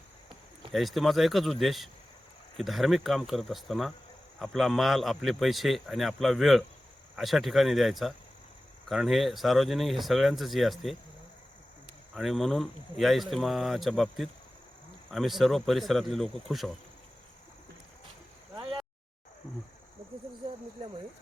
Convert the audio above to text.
या इज्तिमाचा एकच उद्देश की धार्मिक काम करत असताना आपला माल, आपले पैसे आणि आपला वेळ अशा ठिकाणी द्यायचा, कारण हे सार्वजनिक हे सगळ्यांचंच हे असते आणि म्हणून या इज्तिमाच्या बाबतीत आम्ही सर्व परिसरातले लोक खुश आहोत.